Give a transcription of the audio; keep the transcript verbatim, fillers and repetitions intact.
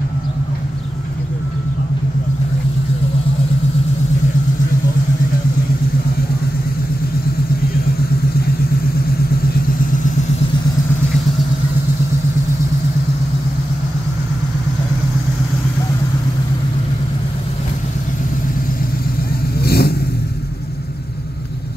(no speech)